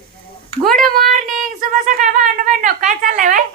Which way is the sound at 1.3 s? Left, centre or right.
Right.